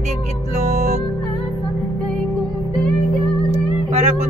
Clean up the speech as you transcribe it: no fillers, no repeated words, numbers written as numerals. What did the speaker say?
Itlog. Para ko.